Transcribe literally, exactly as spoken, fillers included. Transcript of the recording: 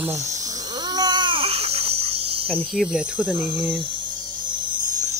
Kan hip leh thut a nih hi.